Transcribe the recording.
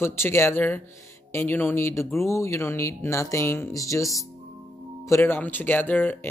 Put together, and you don't need the glue, you don't need nothing. It's just put it on together.